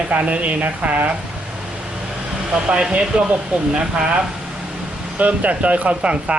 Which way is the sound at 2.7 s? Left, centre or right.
Right.